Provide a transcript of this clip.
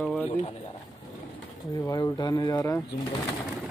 ये भाई उठाने जा रहा है।